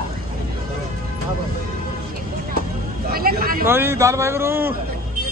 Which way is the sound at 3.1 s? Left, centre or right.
Right.